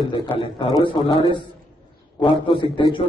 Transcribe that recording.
El de calentadores solares, cuartos y techos.